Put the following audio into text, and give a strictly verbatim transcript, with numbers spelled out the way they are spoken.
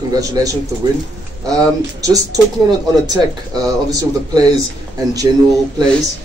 Congratulations with the win. Um, just talking on, on attack, uh, obviously with the players and general players.